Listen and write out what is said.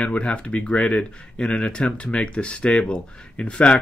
Would have to be graded in an attempt to make this stable. In fact,